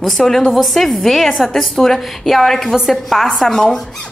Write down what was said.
Você olhando, você vê essa textura e a hora que você passa a mão,